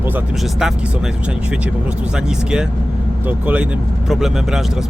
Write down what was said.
Poza tym, że stawki są najzwyczajniej w świecie po prostu za niskie, to kolejnym problemem branży teraz.